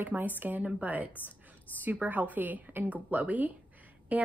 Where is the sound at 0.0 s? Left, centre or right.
Right.